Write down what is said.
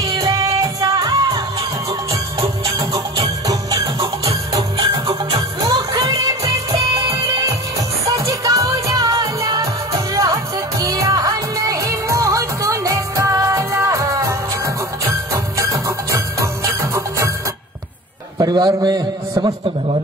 वैसा। मुखड़े पे तेरे सज का उजाला, रात किया नहीं मुंह तूने काला। परिवार में समस्त मेहमान।